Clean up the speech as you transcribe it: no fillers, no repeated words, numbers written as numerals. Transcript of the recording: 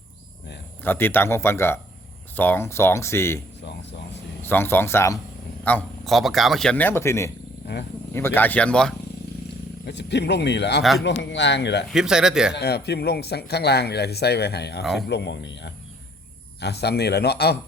แม่น ถ้าตีตามความฝันก็224 224 223 เอ้าขอปากกามาเขียนแหน่บ่ทีนี่ ฮะ มีปากกาเขียนบ่ แล้วสิพิมพ์ลงนี่แหละเอา ฮะ พิมพ์ลงข้างล่างนี่แหละ พิมพ์ใส่ได้เตี่ย เออพิมพ์ลงข้างล่างนี่แหละที่ใส่ไว้ให้เอา เอา พิมพ์ลงหมองนี่อ่ะอ่ะซ้ำนี่แหละเนาะเอา